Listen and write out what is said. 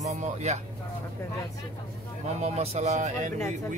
Momo, yeah. Okay, that's it. Momo masala, and we.